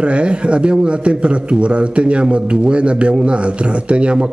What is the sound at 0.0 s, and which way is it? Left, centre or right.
A man's voice, right.